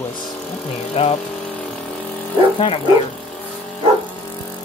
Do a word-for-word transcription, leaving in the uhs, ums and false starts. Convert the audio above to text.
Was opening it up. Kind of weird.